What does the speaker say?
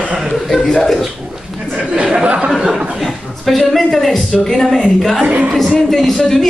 E di là la scura. Specialmente adesso che in America anche il presidente degli Stati Uniti.